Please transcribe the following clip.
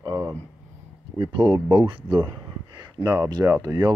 We pulled both the knobs out, the yellow.